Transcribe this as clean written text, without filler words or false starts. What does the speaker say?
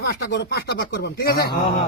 পাঁচটা করো, পাঁচটা ভাগ করবাম, ঠিক আছে?